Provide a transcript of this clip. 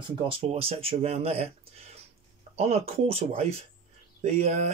From Gosport, etc. around there. On a quarter wave, the